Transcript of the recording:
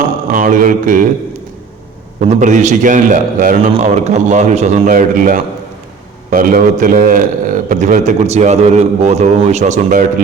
ആളുകൾക്ക് ഒന്നും പ്രതീക്ഷിക്കാനില്ല. കാരണം അവർക്ക് അള്ളാഹു വിശ്വാസം ഉണ്ടായിട്ടില്ല, പരലോകത്തിലെ പ്രതിഫലത്തെക്കുറിച്ച് യാതൊരു ബോധവും വിശ്വാസം ഉണ്ടായിട്ടില്ല.